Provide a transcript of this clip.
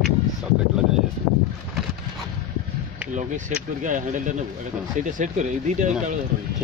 Socket ଲଗାଇ। ଲଗେଇ set କରିକି ହ୍ୟାଣ୍ଡେଲଟା ନେବୁ। ଏଇଟା ସେଇଟା ସେଟ୍ କରେ, ଏଇ ଦୁଇଟା ଏକାବେଳେ ଧରନି।